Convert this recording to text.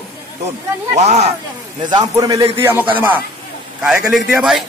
तो वहाँ निजामपुर में लिख दिया मुकदमा, काहे का लिख दिया भाई?